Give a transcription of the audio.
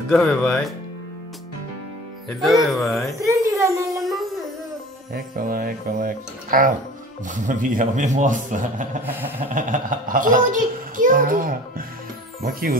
Dove vai? E dove vai? Prendila nella mano. Eccola, eccola, eccola. Au! Mamma mia, mi è mossa. Chiudi, chiudi. Ah, ma chiudo.